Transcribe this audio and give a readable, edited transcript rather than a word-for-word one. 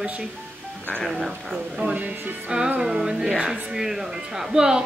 Is she? I don't know, probably. Oh, and then she smears it on. Oh, and then she smeared it on the top. Well,